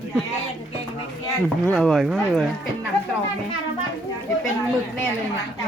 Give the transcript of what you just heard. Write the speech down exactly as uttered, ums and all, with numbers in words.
อื้อหืออร่อยมากเลย เป็นหนังกรอบไง จะเป็นหมึกแน่เลยเนี่ย